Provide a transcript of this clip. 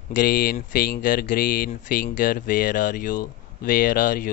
Green finger, green finger, where are you, where are you?